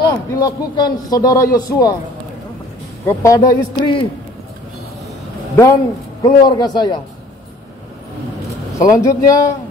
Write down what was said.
Telah dilakukan saudara Yosua kepada istri dan keluarga saya. Selanjutnya,